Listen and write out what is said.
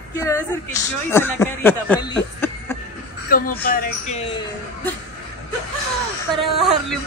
Quiero decir que yo hice la carita feliz como para bajarle un